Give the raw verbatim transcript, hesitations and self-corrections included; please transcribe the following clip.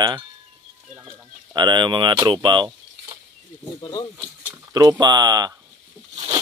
Ha? Ara ang mga tropa oh. Tropa.